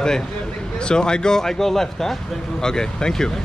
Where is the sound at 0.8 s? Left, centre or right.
Left.